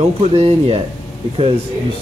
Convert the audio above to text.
Don't put it in yet because you